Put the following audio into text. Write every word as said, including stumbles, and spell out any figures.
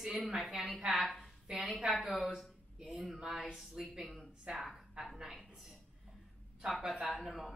In my fanny pack. Fanny pack goes in my sleeping sack at night. Talk about that in a moment.